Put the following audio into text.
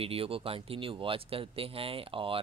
Video को continue watch करते हैं और।